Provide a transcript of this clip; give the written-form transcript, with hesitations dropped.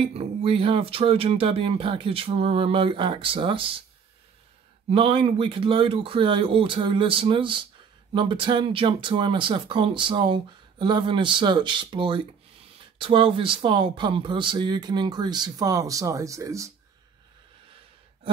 We have Trojan Debian package for remote access. 9, we could load or create auto listeners. Number 10, jump to MSF console. 11 is searchsploit. 12 is file pumper, so you can increase your file sizes.